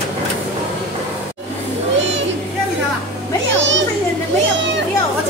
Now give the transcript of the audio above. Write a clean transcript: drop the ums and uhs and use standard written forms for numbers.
没有，没有，没有。